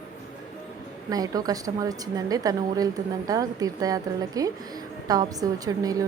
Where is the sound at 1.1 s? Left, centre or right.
Centre.